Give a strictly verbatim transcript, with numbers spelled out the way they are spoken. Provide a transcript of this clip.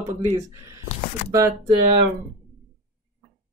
On this. But um,